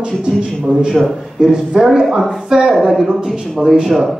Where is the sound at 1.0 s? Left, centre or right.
Centre.